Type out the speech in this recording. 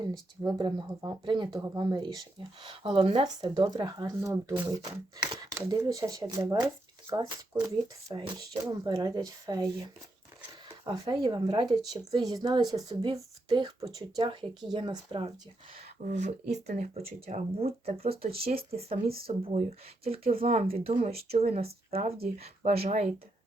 Вибраного вам, прийнятого вами рішення. Головне, все добре, гарно обдумайте. Подивлюся ще для вас підказку від фей. Що вам порадять феї? А феї вам радять, щоб ви зізналися собі в тих почуттях, які є насправді, в істинних почуттях. Будьте просто чесні самі з собою. Тільки вам відомо, що ви насправді бажаєте.